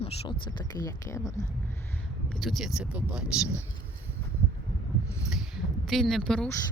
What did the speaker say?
Що це таке, яке воно? І тут я це побачила. Ти не поруш.